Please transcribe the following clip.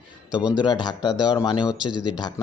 তো বন্ধুরা, ঢাকনা দেওয়ার মানে হচ্ছে যদি ঢাকনা